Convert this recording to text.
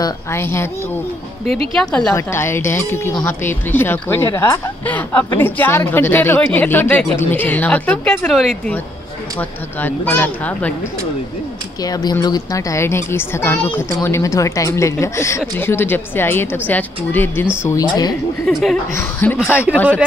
आए हैं तो बेबी क्या कर रहा था? टायर्ड है क्योंकि वहाँ पे प्रिशा को अपने 4 घंटे रोई है तो नहीं, गोदी में चलना मतलब तुम कैसे रो रही थी? बहुत बहुत थकान वाला था, बट ठीक है, अभी हम लोग इतना टायर्ड हैं कि इस थकान को ख़त्म होने में थोड़ा टाइम लगेगा। प्रिशु तो जब से आई है तब से आज पूरे दिन सोई है। और।